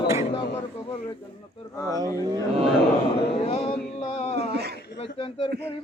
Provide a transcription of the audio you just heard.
আল্লাহ, কবর জান্নাতের। ইয়া আল্লাহ, এই বাচ্চাদের।